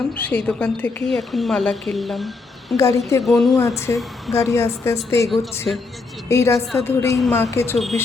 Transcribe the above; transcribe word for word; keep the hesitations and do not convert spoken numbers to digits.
সেই দোকান থেকেই এখন মালা কিনলাম। গাড়িতে গনু আছে, গাড়ি আস্তে আস্তে এগোচ্ছে। এই রাস্তা ধরেই মাকে চব্বিশ।